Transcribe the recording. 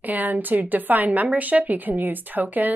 And to define membership, you can use token.